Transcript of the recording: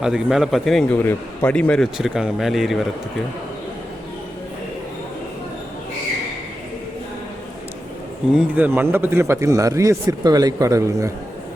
அதுக்கு மேலே பார்த்தீங்கன்னா இங்கே ஒரு படி மாதிரி வச்சுருக்காங்க மேலே ஏறி வர்றதுக்கு. இந்த மண்டபத்தில் பார்த்தீங்கன்னா நிறைய சிற்ப வேலைப்பாடுகள்ங்க.